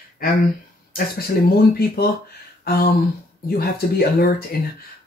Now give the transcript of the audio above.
Especially moon people, you have to be alert in